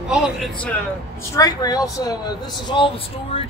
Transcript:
It's a straight rail, so this is all the storage.